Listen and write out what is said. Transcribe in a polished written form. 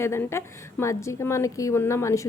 లేదంటే మజ్జిగ మనకి ఉన్న మనుషులు.